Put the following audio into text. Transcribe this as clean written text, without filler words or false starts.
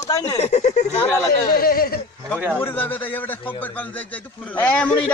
তাই নে। মরে যাবে তাই এবারে সব পানি যাই যাই তো।